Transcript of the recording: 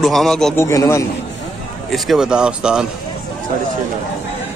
ॾुहावां को अगू घिनवन। इसके बता उस्ताद। 6.5 लाख।